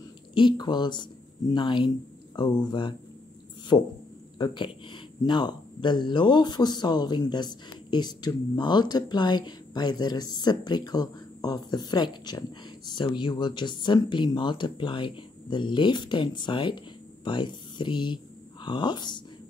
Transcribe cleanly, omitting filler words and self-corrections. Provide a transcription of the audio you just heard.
equals 9 over 4. Okay, now the law for solving this is to multiply by the reciprocal of the fraction. So you will just simply multiply the left-hand side by 3 halves.